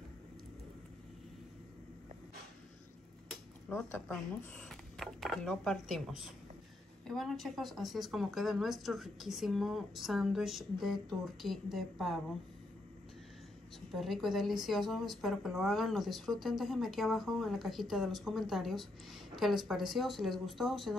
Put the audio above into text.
Lo tapamos y lo partimos. Y bueno, chicos, así es como queda nuestro riquísimo sándwich de turkey de pavo. Súper rico y delicioso. Espero que lo hagan, lo disfruten. Déjenme aquí abajo en la cajita de los comentarios qué les pareció, si les gustó, si no.